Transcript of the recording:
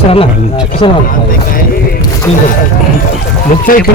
ముఖ్య.